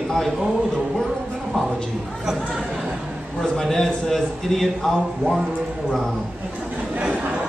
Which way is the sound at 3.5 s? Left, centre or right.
Centre.